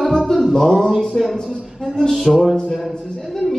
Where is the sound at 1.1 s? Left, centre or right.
Centre.